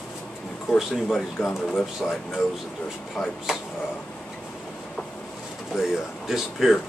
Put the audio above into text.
And of course, anybody who's gone to their website knows that there's pipes. They disappear.